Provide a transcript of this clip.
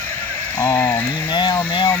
อ๋อมีแมวแมว